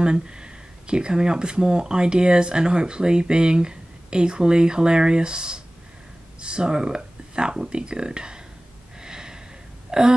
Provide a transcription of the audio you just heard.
And keep coming up with more ideas and hopefully being equally hilarious. So that would be good.